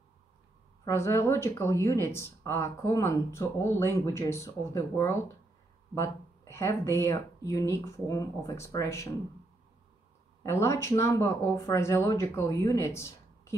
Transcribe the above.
Phraseological units are common to all languages of the world, but have their unique form of expression. A large number of phraseological units